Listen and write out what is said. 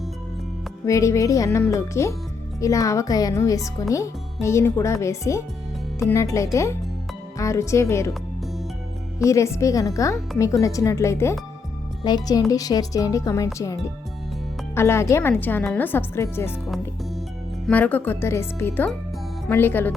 వేడి వేడి అన్నంలోకి ఇలా ఆవకాయను వేసుకొని నెయ్యిని కూడా వేసి తిన్నట్లయితే ఆ రుచే వేరు. ఈ రెసిపీ కనుక మీకు నచ్చినట్లయితే లైక్ చేయండి, షేర్ చేయండి, కామెంట్ చేయండి. అలాగే మన ఛానల్ను సబ్స్క్రైబ్ చేసుకోండి. మరొక కొత్త రెసిపీతో మళ్ళీ కలుద్దాం.